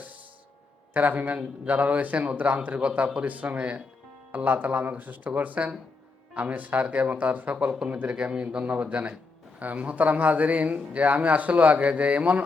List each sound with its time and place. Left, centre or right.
0.9 s a man's voice: right